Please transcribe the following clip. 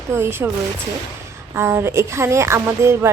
তো এইসব রয়েছে। আর এখানে আমাদের।